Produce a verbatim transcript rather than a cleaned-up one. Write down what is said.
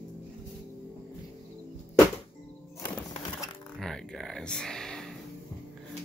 All right, guys.